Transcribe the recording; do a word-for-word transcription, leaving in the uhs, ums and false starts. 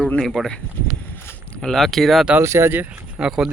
નહીં પડે. એટલે આખી રાત હાલશે આજે, આખો.